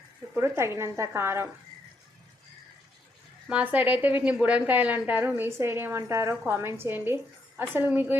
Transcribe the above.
ఇప్పుడు తగినంత కారం. మా సైడ్ అయితే వీటిని బుడంకాయలు అంటారు, మీ సైడ్ ఏమంటారో కామెంట్ చేయండి. అసలు మీకు.